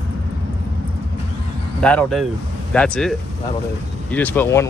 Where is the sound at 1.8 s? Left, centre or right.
Centre.